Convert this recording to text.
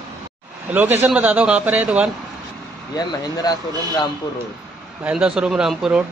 Location बता दो कहाँ पर है दुकान? यह Mahindra showroom Rampur road. Mahindra showroom Rampur road.